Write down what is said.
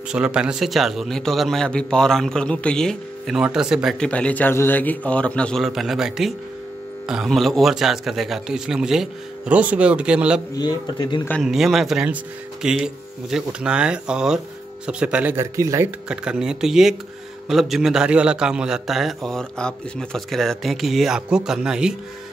Solar panel से charge हो। नहीं तो अगर मैं अभी पावर ऑन कर दूं तो ये इन्वर्टर से बैटरी पहले चार्ज हो जाएगी और अपना solar panel battery मतलब ओवर चार्ज कर देगा। तो इसलिए मुझे रोज़ सुबह उठ के, मतलब ये प्रतिदिन का नियम है फ्रेंड्स कि मुझे उठना है और सबसे पहले घर की लाइट कट करनी है। तो ये एक मतलब जिम्मेदारी वाला काम हो जाता है और आप इसमें फंस के रह जाते हैं कि ये आपको करना ही।